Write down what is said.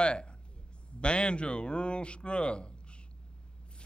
Banjo, Earl Scruggs.